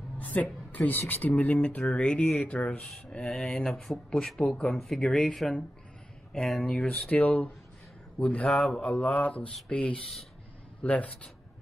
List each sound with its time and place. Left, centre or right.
0.2 s speech: left
3.3 s speech: centre
7.2 s speech: centre
8.5 s speech: centre
8.8 s speech: centre